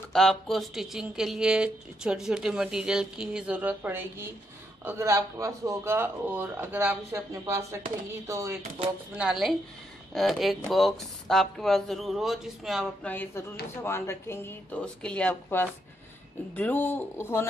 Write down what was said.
आपको स्टिचिंग के लिए छोटे छोटे मटेरियल की ज़रूरत पड़ेगी, अगर आपके पास होगा, और अगर आप इसे अपने पास रखेंगी तो एक बॉक्स बना लें। एक बॉक्स आपके पास ज़रूर हो जिसमें आप अपना ये ज़रूरी सामान रखेंगी। तो उसके लिए आपके पास ग्लू होना।